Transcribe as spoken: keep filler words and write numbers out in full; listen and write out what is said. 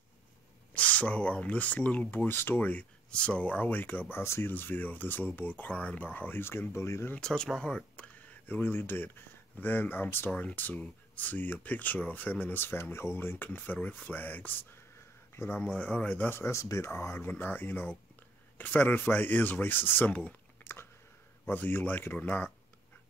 So, um, this little boy's story. So I wake up, I see this video of this little boy crying about how he's getting bullied, and it touched my heart. It really did. Then I'm starting to see a picture of him and his family holding Confederate flags. And I'm like, all right, that's, that's a bit odd when not, you know, Confederate flag is a racist symbol, whether you like it or not.